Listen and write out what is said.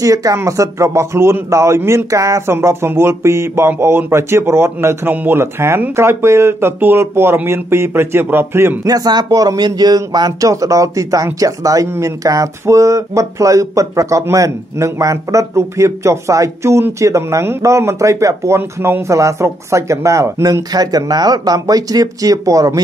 ជាកម្មសិទ្ធិរបស់ខ្លួនដោយមានការសម្របសម្រួលពីបងប្អូនប្រជាពលរដ្ឋនៅក្នុងមូលដ្ឋាន។ ក្រោយពេលទទួលព័ត៌មានពីប្រជាពលរដ្ឋភ្លាម អ្នកសារព័ត៌មានយើងបានចុះទៅដល់ទីតាំងជាក់ស្ដែង មានការធ្វើបិទផ្លូវពិតប្រាកដមែន និងបានផ្ដិតរូបភាពចុះផ្សាយជូនជាដំណឹងដល់មន្ត្រីពាក់ព័ន្ធក្នុងសាលាស្រុកខ្សាច់កណ្ដាលនិងខេត្តកណ្ដាល ដើម្បីជ្រាបជាព័ត៌មាន។